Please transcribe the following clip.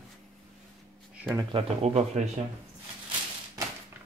Schöne glatte Oberfläche.